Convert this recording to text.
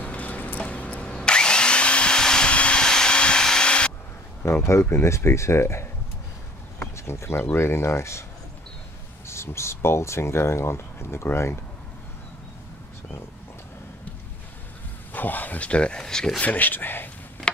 Now I'm hoping this piece here is going to come out really nice. There's some spalting going on in the grain. So let's do it. Let's get it finished.